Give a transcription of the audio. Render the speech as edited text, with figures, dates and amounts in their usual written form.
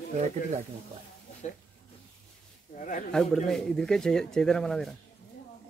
പാക്കറ്റിലാക്കി നോക്കാം. അത് ഇവിടുന്ന് ഇതിലേക്ക് ചെയ്തുതരാൻ പറഞ്ഞാൽ തരാം.